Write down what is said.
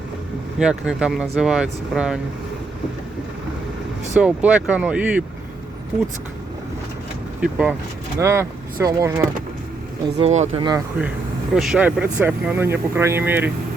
Як вони там називаються правильно. Все вплекано і пуцк. Типа, да, все можна називати нахуй. Прощай, прицеп, ну не по крайней мере.